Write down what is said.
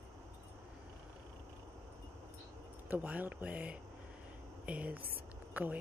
The Wild Way is going.